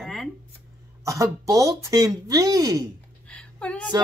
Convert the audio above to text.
A Boltund V! What did I